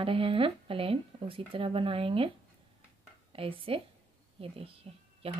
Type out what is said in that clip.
रहे हैं प्लेन, उसी तरह बनाएंगे ऐसे। ये देखिए यहाँ।